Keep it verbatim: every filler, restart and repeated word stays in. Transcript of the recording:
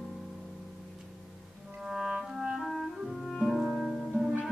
(no speech)